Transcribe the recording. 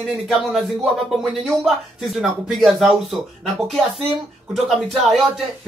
Nini kama unazingua baba mwenye nyumba, sisi tunakupiga za uso. Napokea simu kutoka mitaa yote.